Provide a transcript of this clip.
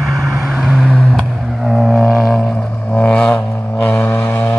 (no speech)